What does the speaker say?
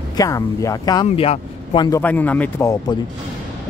Cambia, cambia quando vai in una metropoli.